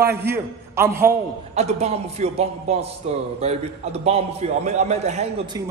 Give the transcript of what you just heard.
Right here, I'm home at the Bomber Field, Bunker Buster, baby. At the Bomber Field. I'm at the Hangar Team.